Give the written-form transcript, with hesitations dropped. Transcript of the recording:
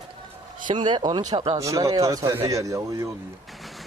Şimdi onun çaprazında ne varsa İnşallah tuvalet terli yer ya, o iyi oluyor.